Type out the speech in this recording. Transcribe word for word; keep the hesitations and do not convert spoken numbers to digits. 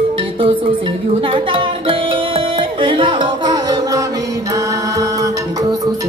Esto sucedió una tarde en la boca de una mina. Esto sucedió.